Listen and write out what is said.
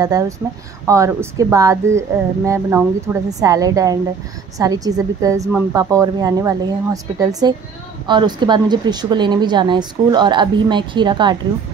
जाता है उसमें। और उसके बाद मैं बनाऊंगी थोड़ा सा सैलेड एंड सारी चीज़ें, because mummy papa और भी आने वाले हैं हॉस्पिटल से। और उसके बाद मुझे प्रिशु को लेने भी जाना है स्कूल। और अभी मैं खीरा काट रही हूँ।